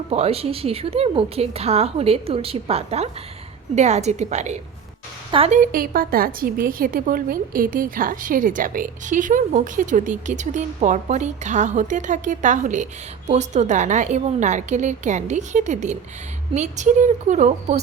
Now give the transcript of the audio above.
বয়সী শিশুদের মুখে ঘা হলে তুলসী পাতা দেয়া যেতে পারে। তাদের এই পাতা চিবিয়ে খেতে বলবেন, এতেই ঘা সেরে যাবে। শিশুর মুখে যদি কিছুদিন পরপরই ঘা হতে থাকে তাহলে পোস্তদানা এবং নারকেলের ক্যান্ডি খেতে দিন। মিচ্ছিরির গুঁড়ো।